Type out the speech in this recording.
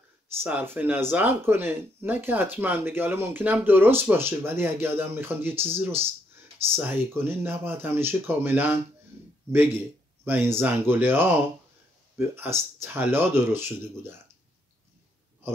صرف نظر کنه، نه که حتما بگه، حالا ممکنه هم درست باشه، ولی اگه آدم می‌خواد یه چیزی رو صحیح کنه نباید همیشه کاملا بگه. و این زنگوله ها از طلا درست شده بودن.